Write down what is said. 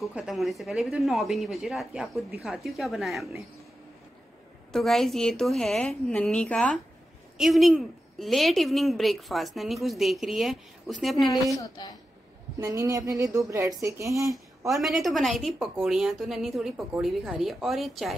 को ख़त्म होने से पहले, अभी तो 9 भी नहीं बजे रात के। आपको दिखाती हूँ क्या बनाया हमने। तो गाइज़ ये तो है नन्ही का evening, late evening breakfast. नन्ही कुछ देख रही है, उसने अपने लिए, नन्ही ने अपने लिए 2 ब्रेड सेके हैं और मैंने तो बनाई थी पकौड़ियाँ, तो नन्ही थोड़ी पकौड़ी भी खा रही है। और ये चाय।